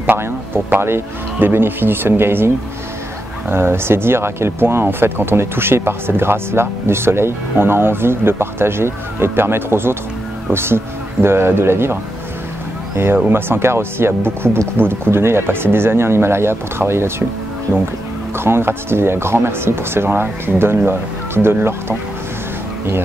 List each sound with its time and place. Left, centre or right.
0.0 s speech: right
18.4 s speech: right